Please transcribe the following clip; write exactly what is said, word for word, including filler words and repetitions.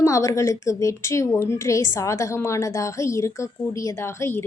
அவர்களுக்கு வெற்றி ஒன்றே சாதகமானதாக இருக்கக்கூடியதாக.